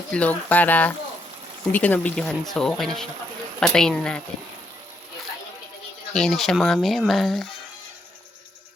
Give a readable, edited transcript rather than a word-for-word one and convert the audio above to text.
Itlog para hindi ko na videohan. So, okay na siya. Patayin na natin. Ayan na siya, mga mema.